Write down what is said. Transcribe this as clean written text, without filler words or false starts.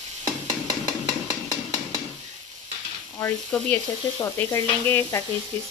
और इसको भी अच्छे से सौते कर लेंगे ताकि इसकी।